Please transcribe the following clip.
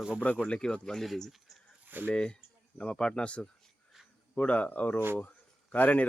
ಗೊಬ್ಬರ ಕೊಡಲಿಕ್ಕೆ ಇವತ್ತು ಬಂದಿದ್ದೀವಿ. ಅಲ್ಲಿ ನಮ್ಮ ಪಾರ್ಟ್ನರ್ಸ್ ಕೂಡ ಅವರು ಕಾರ್ಯನಿರ್ವ.